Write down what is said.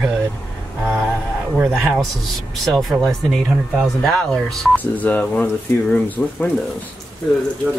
Where the houses sell for less than $800,000. This is one of the few rooms with windows.